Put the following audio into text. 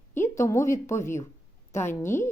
І тому відповів: "Та ні.